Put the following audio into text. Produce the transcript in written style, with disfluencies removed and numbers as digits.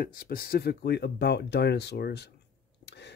Specifically about dinosaurs.